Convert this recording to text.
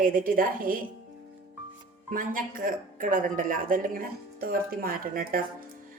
ചെയ്തിട്ട് ഇതാ ഈ മഞ്ഞ കളറുണ്ടല്ലോ, അതെല്ലാം ഇങ്ങനെ തോർത്തി മാറ്റണം കേട്ടോ.